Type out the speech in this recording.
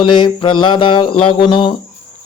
प्रल्हादा लागून.